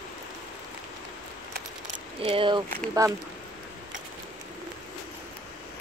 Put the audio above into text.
Ew, poo bum.